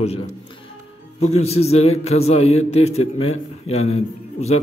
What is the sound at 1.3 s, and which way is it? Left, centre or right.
A man's voice, left.